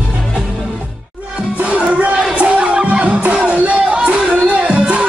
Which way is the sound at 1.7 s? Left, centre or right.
Right.